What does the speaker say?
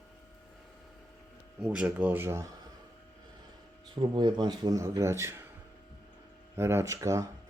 U Grzegorza. Spróbuję Państwu nagrać raczka.